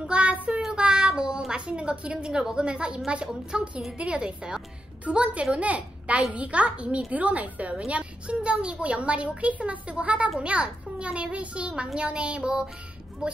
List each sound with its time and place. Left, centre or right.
0.0 s child singing: right
1.5 s a child's voice: right